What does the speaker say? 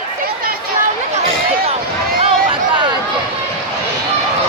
Oh my God.